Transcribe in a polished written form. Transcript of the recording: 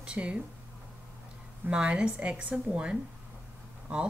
2 minus x sub 1 all